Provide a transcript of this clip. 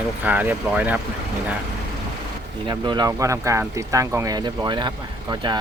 ลูกค้าเรียบร้อยนะครับนี่นะฮะ นี่นะครับโดยเราก็ทำการติดตั้งกรองแอร์เรียบร้อยนะครับก็จะ